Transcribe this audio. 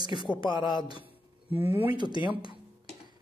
Que ficou parado muito tempo.